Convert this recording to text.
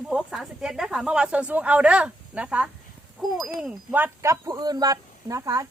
36 37เด้อค่ะมาวัดส่วนสูงเอาเด้อนะคะ คู่อิงวัดกับผู้อื่นวัดนะคะ